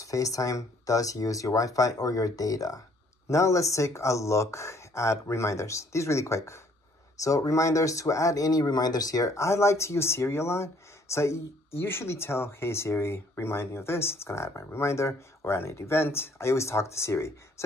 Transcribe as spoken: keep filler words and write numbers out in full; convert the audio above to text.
FaceTime does use your Wi-Fi or your data. Now let's take a look at reminders. These are really quick. So reminders, to add any reminders here, I like to use Siri a lot. So I usually tell, hey Siri, remind me of this. It's gonna add my reminder or add an event. I always talk to Siri. So